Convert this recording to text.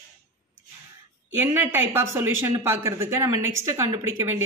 என்ன type of solution பார்க்கறதுக்கு நம்ம நெக்ஸ்ட் கண்டுபிடிக்க வேண்டிய